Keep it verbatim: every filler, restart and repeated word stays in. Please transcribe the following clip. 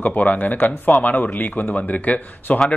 போறாங்கன்னு கன்ஃபார்மான ஒரு லீக் வந்து வந்திருக்கு. So hundred.